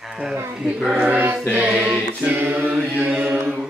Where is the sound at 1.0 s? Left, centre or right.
Right.